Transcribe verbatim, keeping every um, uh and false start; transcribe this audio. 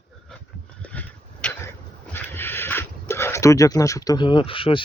Тут як начебто щось.